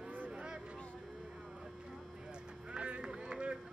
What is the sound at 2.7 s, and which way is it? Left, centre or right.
Run, right.